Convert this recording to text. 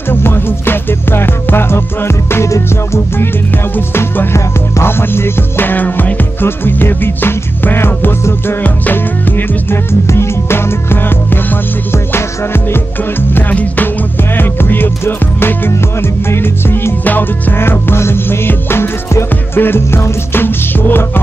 The one who got that fire by a blunt and fit a jump with weed and now we super high. All my niggas down, man, cause we LVG bound. What's up, girl? J and his nephew DD down the climb. And my nigga right got shot in leg, but now he's doing fine. Grilled up, making money, many cheese all the time. Running man, do this step, better known as too short.